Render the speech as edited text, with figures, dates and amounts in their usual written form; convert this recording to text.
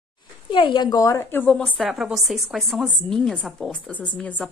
E aí, agora, eu vou mostrar pra vocês quais são as minhas apostas.